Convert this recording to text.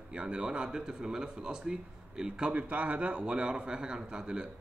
يعني لو أنا عدلت في الملف الأصلي، ال copy بتاعها ده ولا يعرف اي حاجة عن التعديلات.